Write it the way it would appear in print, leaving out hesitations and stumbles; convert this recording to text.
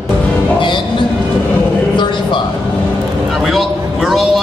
N35. We're all